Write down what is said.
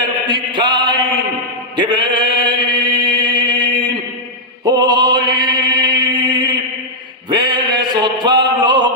ניט קיין געוויין. אוי, ווער עס האט פארלוירן.